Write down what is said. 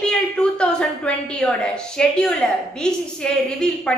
IPL 2020ஓட ஷெட்யூலை BCCI reveal.